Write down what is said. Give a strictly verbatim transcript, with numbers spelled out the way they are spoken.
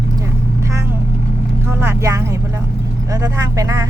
เนี่ยทาง เขาลาดยางให้หมดแล้ว เออถ้าทางไปหน้า